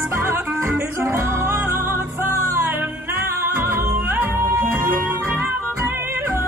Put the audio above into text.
Spark is a ball on fire now. I never made.